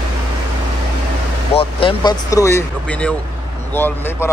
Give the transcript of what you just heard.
Botemos pra destruir. O pneu um gole meio para.